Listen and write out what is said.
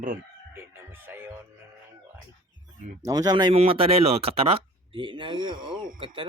Bro. Di na masayon na lang kuan. Naunsa man na imong mata delo, katarak? Di na yun, oh, katarak.